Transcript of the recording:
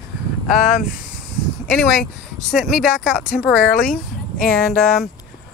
Anyway, she sent me back out temporarily, and